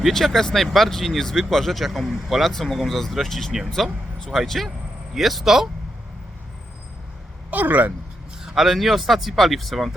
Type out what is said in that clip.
Wiecie, jaka jest najbardziej niezwykła rzecz, jaką Polacy mogą zazdrościć Niemcom? Słuchajcie, jest to Orlen. Ale nie o stacji paliw chcę wam.